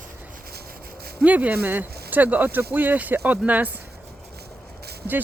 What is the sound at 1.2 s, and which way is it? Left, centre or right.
Speech, right.